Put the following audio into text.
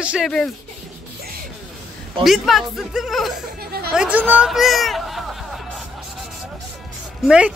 Şeye benziyor. Beatbox'ı değil mi? Acun abi. Mehdi.